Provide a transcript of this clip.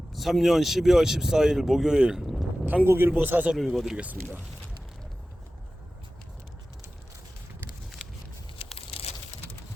3년 12월 14일 목요일 한국일보 사설을 읽어드리겠습니다.